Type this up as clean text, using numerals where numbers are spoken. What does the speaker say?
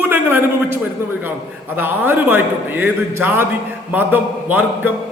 അനുഭവിച്ച് വരുന്നവർ കാണും. അത് ആരുമായിക്കോട്ടെ, ഏത് ജാതി, മതം, വർഗം,